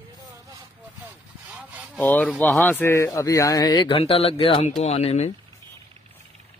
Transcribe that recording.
और वहाँ से अभी आए हैं, 1 घंटा लग गया हमको आने में।